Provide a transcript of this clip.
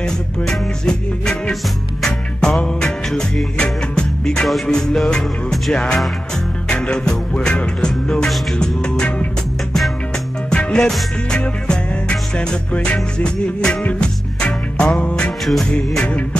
And the praises unto him, because we love Jah and the world knows too. Let's give thanks and the praises unto him.